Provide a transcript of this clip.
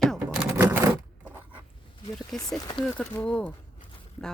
뭐 이렇게 세트로.